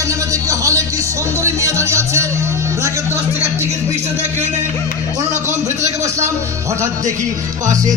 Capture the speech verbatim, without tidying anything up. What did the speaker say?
নেমে দেখি হলে একটি সুন্দরী মেয়ে দাঁড়িয়ে আছে। ব্ল্যাকের দশ টাকার টিকিট বিশ টাকা কিনে কোনো রকম ভেতরে গিয়ে বসলাম। হঠাৎ দেখি পাশে।